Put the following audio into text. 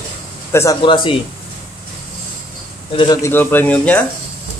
Tes akurasi. Ini Desert Eagle Premiumnya.